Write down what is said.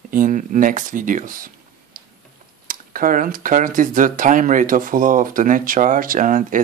in next videos. Current is the time rate of flow of the net charge, and